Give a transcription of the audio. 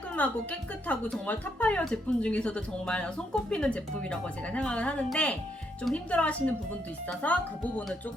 깔끔하고 깨끗하고 정말 타파웨어 제품 중에서도 정말 손꼽히는 제품이라고 제가 생각을 하는데 좀 힘들어하시는 부분도 있어서 그 부분을 조금.